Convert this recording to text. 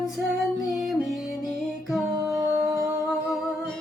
선생님이니까.